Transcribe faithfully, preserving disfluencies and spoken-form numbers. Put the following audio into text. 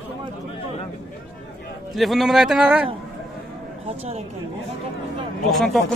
Telefon nomerini ayting, ag'a. Qochar ekan. To'qson to'qqiz.